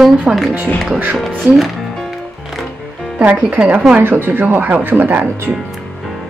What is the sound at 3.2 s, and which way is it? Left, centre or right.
Speech, right.